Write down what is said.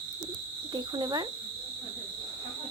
দেখুন এবার।